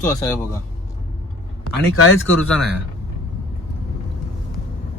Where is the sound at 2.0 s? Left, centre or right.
Left.